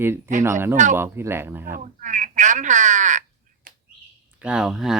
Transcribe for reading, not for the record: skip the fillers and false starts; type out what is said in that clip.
ที่น้องอนงบอกที่แรกนะครับ 35 95